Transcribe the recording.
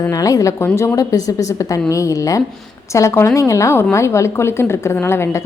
இதில் கொஞ்சம் கூட பிசு பிசுப்பு தன்மையே இல்லை. சில குழந்தைங்கள்லாம் ஒரு மாதிரி வழுக்கு வழுக்குன்னு இருக்கிறதுனால வெண்டைக்காய்.